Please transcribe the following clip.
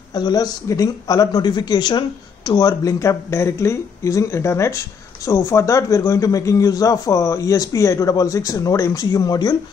as well as getting alert notification to our Blynk app directly using internet. So for that we are going to making use of ESP8266 Node MCU module.